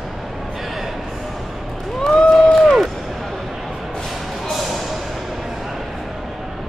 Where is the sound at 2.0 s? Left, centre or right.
Centre.